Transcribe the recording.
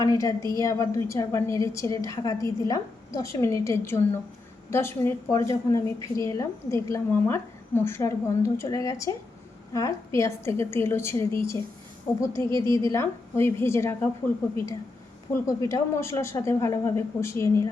পানিটা দিয়ে আবার 2-4 বার নেড়ে চেড়ে ঢাকা দিয়ে দিলাম 10 মিনিটের জন্য। 10 মিনিট পর যখন আমি ফিরে এলাম, দেখলাম আমার মশলার গন্ধ চলে গেছে আর পেঁয়াজ থেকে তেলও ছেড়ে দিয়েছে। ওপর থেকে দিয়ে দিলাম ওই ভেজে রাখা ফুলকপিটা। ফুলকপিটাও মশলার সাথে ভালোভাবে কষিয়ে নিলাম।